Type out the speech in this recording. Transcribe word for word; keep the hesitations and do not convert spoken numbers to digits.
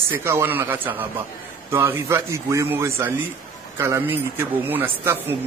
Seka wana na kati ya Rabat. Donc arrivé Igwe ye moko ezali kala mingi te, bomona staff.